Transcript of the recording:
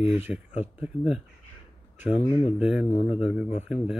Yiyecek. Alttaki de canlı mı değil mi ona da bir bakayım da.